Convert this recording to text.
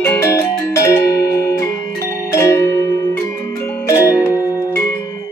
(no speech)